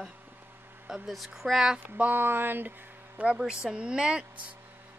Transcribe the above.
of this Craftbond rubber cement.